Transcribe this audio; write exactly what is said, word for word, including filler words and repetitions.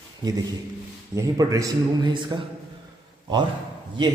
ये देखिए यहीं पर ड्रेसिंग रूम है इसका, और ये।